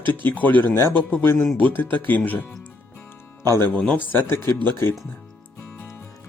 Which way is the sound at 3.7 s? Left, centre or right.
Centre.